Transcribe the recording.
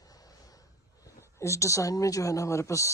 इस डिज़ाइन में जो है ना हमारे पास।